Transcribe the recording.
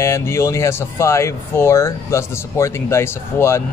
And he only has a 5, 4, plus the supporting dice of 1.